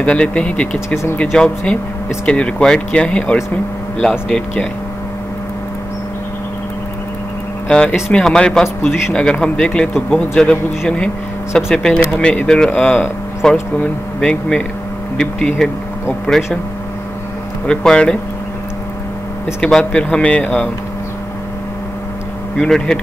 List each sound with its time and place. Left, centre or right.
0.0 s speech: centre
0.8 s speech: left
1.3 s speech: centre
7.6 s speech: centre
15.1 s speech: centre
17.6 s speech: centre
19.6 s speech: centre
22.6 s speech: centre